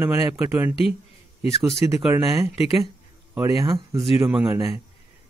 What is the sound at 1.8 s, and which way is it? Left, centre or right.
Speech, centre.